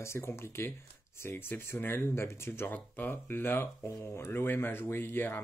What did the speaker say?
Assez compliqué. C'est exceptionnel. D'habitude, je rate pas. Là, l'OM a joué hier à